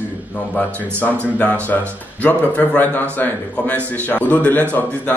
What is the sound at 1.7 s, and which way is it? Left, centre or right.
A man's voice, left.